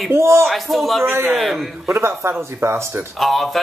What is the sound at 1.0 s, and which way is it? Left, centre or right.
Speech, right.